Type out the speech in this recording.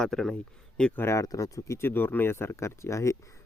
मात्र नाही. हे खऱ्या अर्थानं चुकीचे धोरणं या सरकारची आहे.